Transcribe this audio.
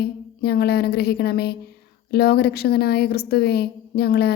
ഞങ്ങളെ അനുഗ്രഹിക്കണമേ. ലോകരക്ഷകനായ ക്രിസ്തുവേ, ഞങ്ങളെ.